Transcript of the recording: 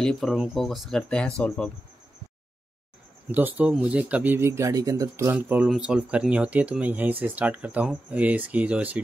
चलिए प्रॉब्लम को करते हैं सॉल्व। अब दोस्तों मुझे कभी भी गाड़ी के अंदर तुरंत प्रॉब्लम सॉल्व करनी होती है तो मैं यहीं से स्टार्ट करता हूँ। ये इसकी जो।